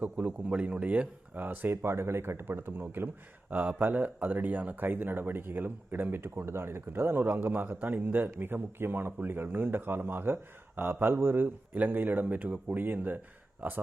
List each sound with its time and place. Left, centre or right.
0.0 s speech: right
1.7 s speech: right